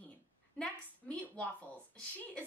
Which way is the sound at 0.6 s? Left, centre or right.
Centre.